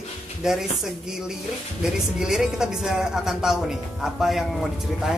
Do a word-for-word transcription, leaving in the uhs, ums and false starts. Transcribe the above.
Dari segi lirik, dari segi lirik kita bisa akan tahu nih apa yang mau diceritain.